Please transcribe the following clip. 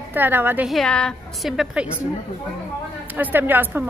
Da der var det her Simba-prisen. Og stemte jeg også på.